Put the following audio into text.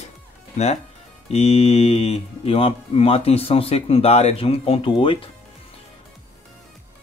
né? E uma tensão secundária de 1.8.